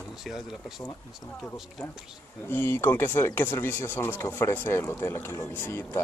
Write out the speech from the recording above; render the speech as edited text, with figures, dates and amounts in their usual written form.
Necesidades de la persona y están aquí a 2 kilómetros. ¿Y con qué servicios son los que ofrece el hotel a quien lo visita?